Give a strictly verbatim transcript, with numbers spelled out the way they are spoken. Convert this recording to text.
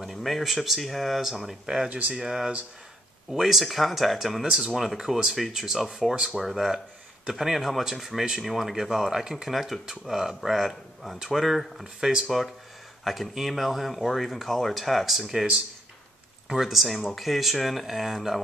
Many mayorships he has, how many badges he has, ways to contact him. And this is one of the coolest features of Foursquare, that depending on how much information you want to give out, I can connect with uh, Brad on Twitter, on Facebook, I can email him, or even call or text in case we're at the same location and I